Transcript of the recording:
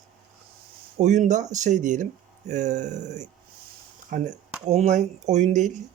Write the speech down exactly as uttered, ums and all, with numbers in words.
Oyunda şey diyelim. E, hani online oyun değil.